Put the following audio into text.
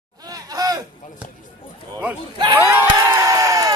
Gol!